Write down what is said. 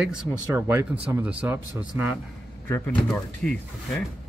We'll start wiping some of this up so it's not dripping into our teeth, okay?